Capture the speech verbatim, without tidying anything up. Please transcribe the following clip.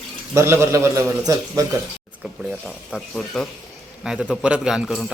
भरलं भरलं भरलं भरलं, चल बंद कर. कपडे आता तात्पुरतं, नाही तर तो परत घाण करून.